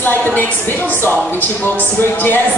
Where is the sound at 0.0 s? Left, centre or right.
Left.